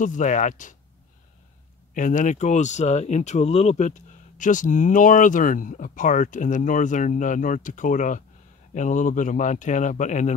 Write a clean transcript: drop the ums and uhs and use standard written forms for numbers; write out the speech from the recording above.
Of that, and then it goes into a little bit just northern part, and then northern North Dakota and a little bit of Montana, and then.